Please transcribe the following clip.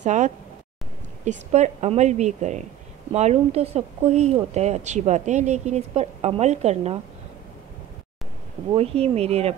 साथ इस पर अमल भी करें। मालूम तो सबको ही होता है अच्छी बातें, लेकिन इस पर अमल करना वो ही मेरे रब।